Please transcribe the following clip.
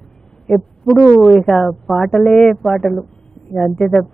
ఎప్పుడూ ఇక పాటలే పాటలు, ఇక అంతే తప్ప.